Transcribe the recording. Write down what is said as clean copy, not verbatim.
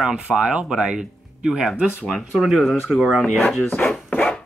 Round file, but I do have this one. So what I'm gonna do is I'm just gonna go around the edges.